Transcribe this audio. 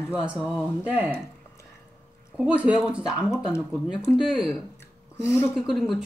좋아서. 근데 그거 제외하고는 진짜 아무것도 안 넣었거든요. 근데 그렇게 끓인 거.